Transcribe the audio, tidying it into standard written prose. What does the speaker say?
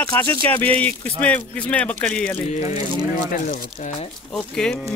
खासियत क्या है भैया, ये किसमें है बक्कल ये वाले? ये मेटल होता है। ओके।